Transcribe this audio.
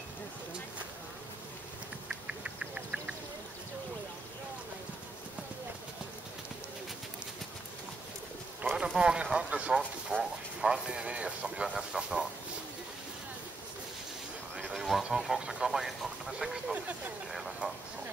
Då är det Malin Andersson på Fanny V som gör nästa start. Frida Johansson får också komma in och nummer 16, Mikaela Fransson.